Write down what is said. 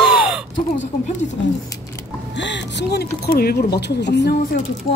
잠깐만, 잠깐만, 편지 있어, 편지 있어. 승관이 포카로 일부러 맞춰서 줬어. 안녕하세요, 독고.